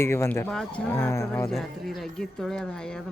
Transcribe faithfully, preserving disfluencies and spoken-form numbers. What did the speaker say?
ಈಗ ಬಂದೆ. ಭಾಳ ಚಂದ ಆಗ್ತದ ಜಾತ್ರೆ. ಅಗ್ಗಿ ತೊಳೆಯೋದು, ಹಾಯೋದು.